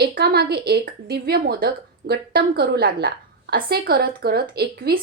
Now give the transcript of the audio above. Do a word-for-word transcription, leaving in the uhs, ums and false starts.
एकामागे एक दिव्य मोदक गट्टम करू लागला. असे करत करत एकवीस.